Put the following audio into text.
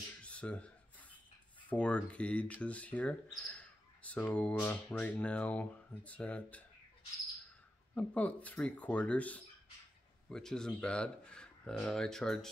There's four gauges here. So right now it's at about 3/4, which isn't bad. I charged